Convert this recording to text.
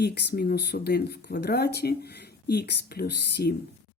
Х мінус 1 в квадраті, х плюс 7.